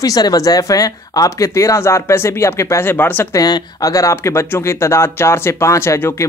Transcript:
सारे वज़ाइफ हैं। आपके 13,000 पैसे भी आपके पैसे बढ़ सकते हैं अगर आपके बच्चों की तादाद 4 से 5 है, जो कि।